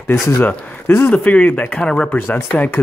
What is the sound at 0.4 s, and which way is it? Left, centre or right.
Speech, left.